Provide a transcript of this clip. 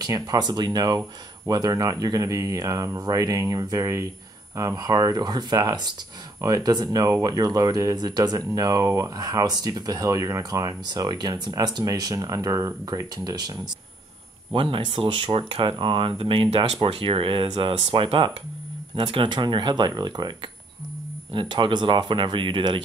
Can't possibly know whether or not you're going to be riding very hard or fast. It doesn't know what your load is. It doesn't know how steep of a hill you're going to climb. So again, it's an estimation under great conditions. One nice little shortcut on the main dashboard here is swipe up, and that's going to turn on your headlight really quick. And it toggles it off whenever you do that again.